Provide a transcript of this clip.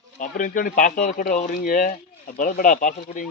ಒಬ್ರು ನಿಂತ್ಕೊಂಡು ಪಾರ್ಸಲ್ ಕೊಡ್ರಿ ಅವ್ರು ಹಿಂಗೆ ಬರೋದು ಬೇಡ, ಪಾರ್ಸಲ್ ಕೊಡಿ.